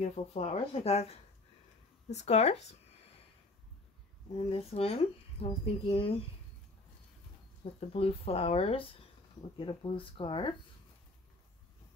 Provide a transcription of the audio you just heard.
Beautiful flowers. I got the scarves. And this one, I was thinking with the blue flowers, we'll get a blue scarf.